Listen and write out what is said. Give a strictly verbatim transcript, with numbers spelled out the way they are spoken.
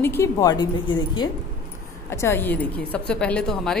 की बॉडी में। ये देखिए, अच्छा ये देखिए, सबसे पहले तो हमारे।